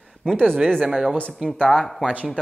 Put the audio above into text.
Muitas vezes é melhor você pintar com a tinta